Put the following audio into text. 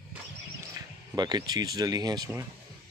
बाकी चीज़ डली है इसमें।